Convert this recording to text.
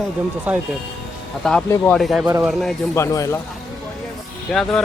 जिमचं साहित्य. आता आपली बॉडी काय बरोबर नाही जिम बनवायला. त्याचबरोबर.